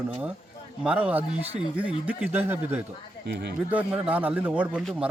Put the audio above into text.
ಮರ ಅದು ಇಷ್ಟು ಇದಕ್ಕೆ ಇದ್ದಾಗ ಬಿದ್ದೋಯ್ತು. ಬಿದ್ದೋದ್ಮೇಲೆ ನಾನು ಅಲ್ಲಿಂದ ಓಡ್ ಬಂದು ಮರ.